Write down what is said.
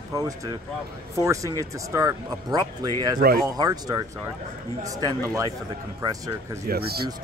Opposed to forcing it to start abruptly, as all hard starts are, you extend the life of the compressor because you reduce